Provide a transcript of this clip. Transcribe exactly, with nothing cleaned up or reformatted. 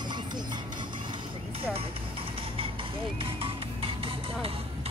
fifty-six, fifty-seven, fifty-eight, fifty-nine.